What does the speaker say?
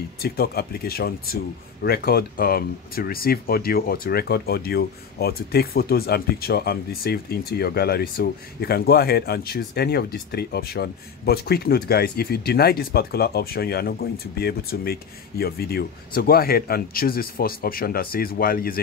TikTok application to record, to receive audio or to record audio or to take photos and picture and be saved into your gallery. So you can go ahead and choose any of these three options. But quick note guys, if you deny this particular option, you are not going to be able to make your video. So go ahead and choose this first option that says while using.